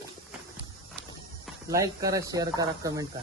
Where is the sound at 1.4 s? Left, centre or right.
Centre.